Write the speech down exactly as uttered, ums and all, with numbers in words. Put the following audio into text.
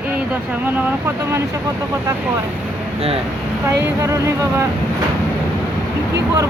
এই দশা মনে করো কত মানুষে কত কথা কয়। হ্যাঁ। তাই এই কারণে বাবা কি করবো।